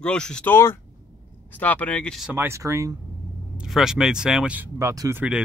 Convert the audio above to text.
Grocery store. Stop in there and get you some ice cream. Fresh made sandwich, about 2-3 days.